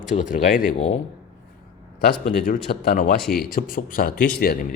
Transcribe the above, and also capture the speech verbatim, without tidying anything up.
목적어 들어가야 되고 다섯 번째 줄 첫 단어 what이 접속사 that이 돼야 됩니다.